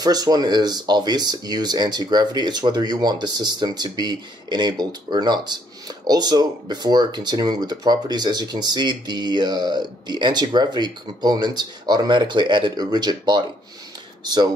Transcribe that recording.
First one is obvious, use Antigravity. It's whether you want the system to be enabled or not. Also, before continuing with the properties, as you can see, the Antigravity component automatically added a rigid body. So